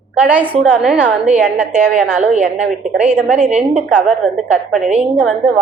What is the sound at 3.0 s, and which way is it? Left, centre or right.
A woman's voice, right.